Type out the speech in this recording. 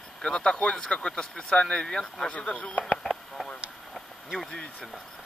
Канатоходец какой-то специальный ивент, может Один даже умер, по-моему. Неудивительно.